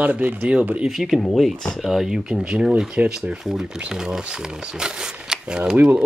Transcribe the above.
Not a big deal, but if you can wait, you can generally catch their 40% off sale. So we will